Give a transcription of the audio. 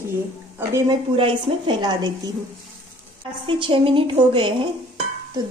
ये अभी मैं पूरा इसमें फैला देती हूँ। 5 से 6 मिनट हो गए हैं। तो।